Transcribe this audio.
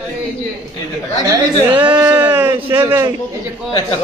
এই।